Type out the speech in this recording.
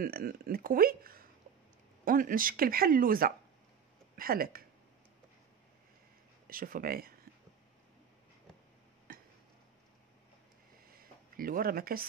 نكوي ونشكل بحال اللوزه بحال هكا. شوفوا معايا في الأول راه ما كانش.